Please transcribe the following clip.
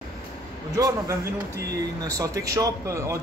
Buongiorno, benvenuti in Soltec Shop. Oggi